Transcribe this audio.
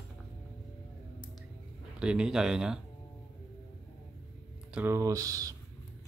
Seperti ini cahayanya. Terus.